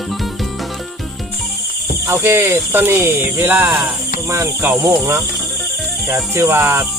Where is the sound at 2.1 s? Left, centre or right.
Right.